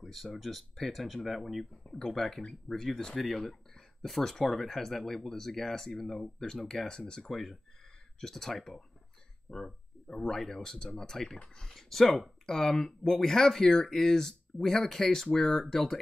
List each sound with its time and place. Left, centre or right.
0.0 s speech: centre
1.7 s speech: centre
7.2 s speech: centre
9.5 s speech: centre